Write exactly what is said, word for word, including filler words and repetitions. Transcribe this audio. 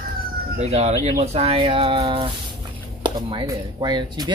Bây giờ là Yên Bonsai uh, cầm máy để quay chi tiết.